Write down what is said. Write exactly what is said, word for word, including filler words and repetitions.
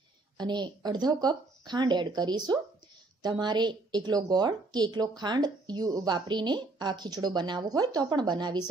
અને અડધો કપ ખાંડ એડ કરીશું. તમારે એકલો ગોળ કે એકલો ખાંડ યુ વાપરીને આ ખીચડો બનાવવો હોય તો પણ બનાવી.